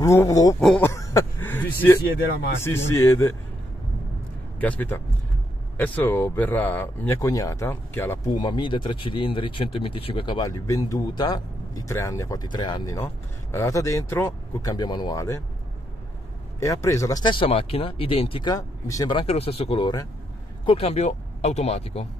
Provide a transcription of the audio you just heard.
Si siede la macchina. Si siede. Caspita. Adesso verrà mia cognata, che ha la Puma 1300 cilindri, 125 cavalli, venduta, i 3 anni, ha fatto i 3 anni, no? L'ha data dentro col cambio manuale e ha preso la stessa macchina, identica, mi sembra anche lo stesso colore, col cambio automatico.